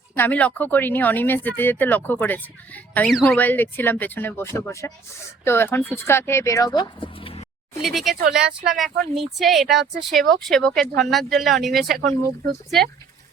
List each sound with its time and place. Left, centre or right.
0.2 s speech: centre; by 7.4 s left
7.8 s speech: centre
11.9 s speech: right